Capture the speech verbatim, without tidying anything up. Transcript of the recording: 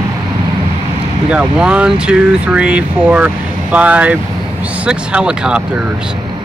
We got one, two, three, four, five, six helicopters.